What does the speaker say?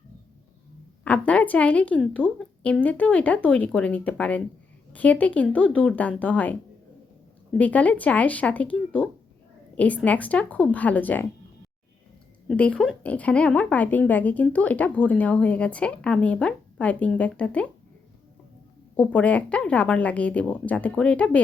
আপনারা চাইলে কিন্তু এমনিতেও এটা তৈরি করে নিতে পারেন, খেতে কিন্তু দুর্দান্ত হয়। বিকালে চায়ের সাথে কিন্তু এই স্ন্যাক্সটা খুব ভালো যায়। দেখুন, এখানে আমার পাইপিং ব্যাগে কিন্তু এটা ভরে নেওয়া হয়ে গেছে। আমি এবার পাইপিং ব্যাগটাতে উপরে একটা রাবার লাগিয়ে দেব, যাতে করে এটা বের।